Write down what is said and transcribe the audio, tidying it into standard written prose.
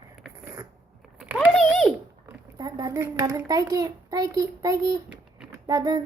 빨리! 나는 딸기, 딸기, 딸기. 나는.